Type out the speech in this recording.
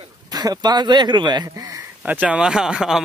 501 रुपए। अच्छा, हमारा।